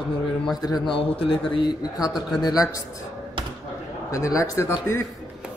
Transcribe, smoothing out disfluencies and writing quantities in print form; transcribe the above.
Við erum mættir hérna á hótelið ykkar í Katar. Hvernig leggst þetta allt í þig?